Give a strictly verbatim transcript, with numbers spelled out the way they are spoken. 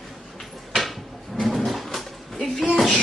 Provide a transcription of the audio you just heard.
Il vient.